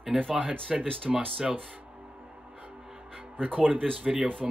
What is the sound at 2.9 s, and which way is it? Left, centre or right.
Music, right.